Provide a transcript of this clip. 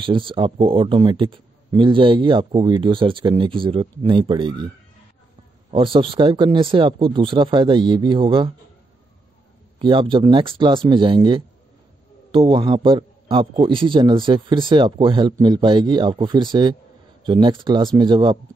आपको ऑटोमेटिक मिल जाएगी, आपको वीडियो सर्च करने की ज़रूरत नहीं पड़ेगी। और सब्सक्राइब करने से आपको दूसरा फ़ायदा ये भी होगा कि आप जब नेक्स्ट क्लास में जाएंगे तो वहाँ पर आपको इसी चैनल से फिर से आपको हेल्प मिल पाएगी। आपको फिर से जो नेक्स्ट क्लास में जब आप